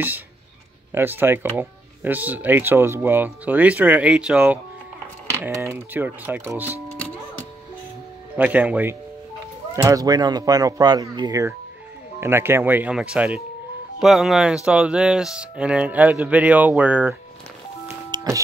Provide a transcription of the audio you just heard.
That's Tyco. This is HO as well. So these three are HO and two are Tycos. I can't wait. I was waiting on the final product to get here, and I can't wait. I'm excited. But I'm going to install this and then edit the video where I